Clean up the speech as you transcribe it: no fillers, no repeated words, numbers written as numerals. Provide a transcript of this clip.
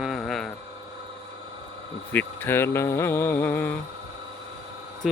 Vitthal.